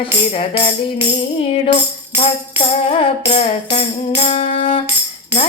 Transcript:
ಶಿರದಲ್ಲಿ ನೀಡು ಭಕ್ತ ಪ್ರಸನ್ನ.